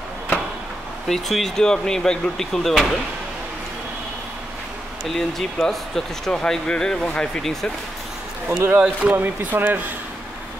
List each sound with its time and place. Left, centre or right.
1.0 s speech: centre
5.0 s speech: centre
8.5 s speech: right